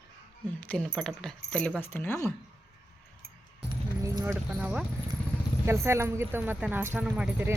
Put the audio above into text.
ತಿನ್ನು ಪಟ ಪಟ, ತಲೆ ಬಾಸ್ತೀನಿ ಅಮ್ಮ. ಈಗ ನೋಡ್ರಪ್ಪ, ನಾವು ಕೆಲಸ ಎಲ್ಲ ಮುಗೀತು ಮತ್ತು ನಾಷ್ಟಾನು ಮಾಡಿದ್ದೀರಿ.